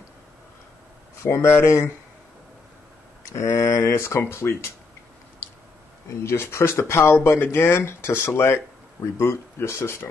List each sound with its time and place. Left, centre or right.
1.2 s speech: left
3.3 s speech: left
6.2 s speech: left